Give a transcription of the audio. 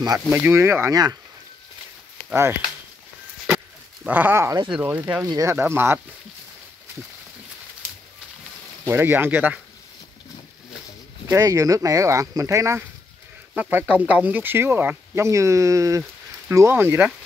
Mệt mà vui các bạn nha. Đây. Đó, lấy xe đồ đi theo như vậy đỡ mệt. Ngoài đó vừa ăn chưa ta? Cái dừa nước này các bạn, mình thấy nó phải cong cong chút xíu các bạn, giống như lúa mình gì đó.